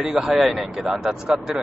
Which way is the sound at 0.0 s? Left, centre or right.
Centre.